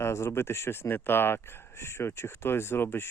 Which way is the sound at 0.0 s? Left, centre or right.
Left.